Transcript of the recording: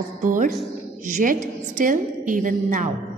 Of bird, yet, still, even now.